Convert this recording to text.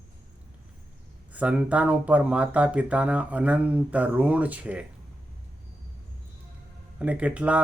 સંતાન ઉપર માતા પિતાના અનંત ઋણ છે અને કેટલા.